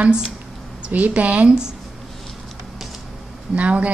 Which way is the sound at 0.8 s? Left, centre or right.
Right.